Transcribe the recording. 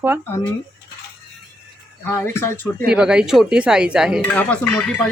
आणि हा एक साईज छोटी आहे. ही बघा, ही छोटी साईज आहे. यापासून मोठी पाहिजे.